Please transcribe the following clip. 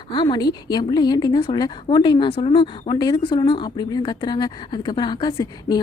ஆமாடி என் பிள்ளை ஏன்டையும் தான் சொல்ல, உன் டைமா சொல்லணும், உன்ட்ட எதுக்கு சொல்லணும் அப்படி இப்படின்னு கத்துறாங்க. அதுக்கப்புறம் ஆகாஷ் நீ.